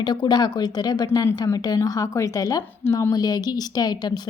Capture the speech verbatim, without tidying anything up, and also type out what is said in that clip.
ಕೂಡ ಹಾಕ್ಕೊಳ್ತಾರೆ, ಬಟ್ ನಾನು ಟೊಮೆಟೊ ಏನು ಹಾಕ್ಕೊಳ್ತಾ ಇಲ್ಲ. ಮಾಮೂಲಿಯಾಗಿ ಇಷ್ಟೇ ಐಟಮ್ಸ್.